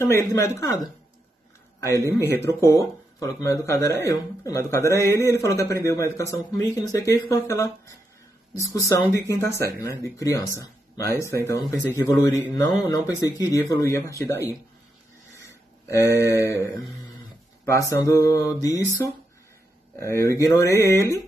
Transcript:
Chamei ele de mal educado. Aí ele me retrucou, falou que o mal educado era eu. O mal educado era ele, e ele falou que aprendeu uma educação comigo, que não sei o que, e ficou aquela discussão de quinta série, né? De criança. Mas então não pensei que evoluiria, não pensei que iria evoluir a partir daí. Passando disso, eu ignorei ele.